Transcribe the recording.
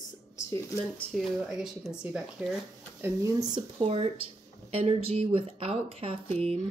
Meant to, I guess you can see back here, immune support, energy without caffeine.